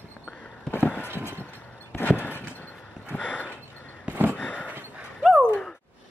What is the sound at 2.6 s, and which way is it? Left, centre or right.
Horse, left.